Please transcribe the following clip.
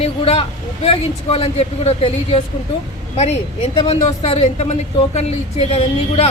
కూడా ఉపయోగించుకోవాలని చెప్పి కూడా తెలియజేసుకుంటూ, మరి ఎంతమంది వస్తారు, ఎంతమందికి టోకన్లు ఇచ్చేది అవన్నీ కూడా.